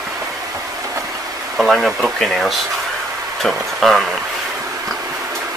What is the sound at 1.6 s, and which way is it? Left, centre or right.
Speech, centre.